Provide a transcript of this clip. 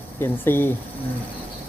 เปลี่ยน C